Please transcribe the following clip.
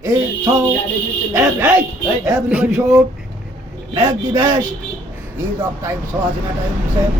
Everybody should make the best use of time. So Hasina time.